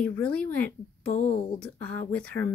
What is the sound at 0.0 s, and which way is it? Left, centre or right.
Speech, centre.